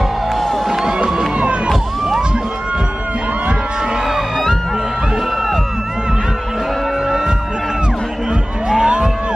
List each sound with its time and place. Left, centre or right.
0.7 s music: right
4.1 s music: centre
8.6 s music: right